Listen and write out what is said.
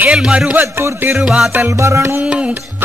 மேல் மருவத்தூர் திருவாசல் வரணும்.